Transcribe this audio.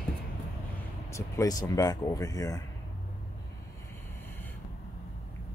to place them back over here.